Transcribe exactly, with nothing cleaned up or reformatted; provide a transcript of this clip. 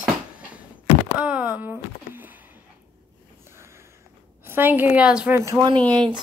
Um, thank you guys for twenty-eight.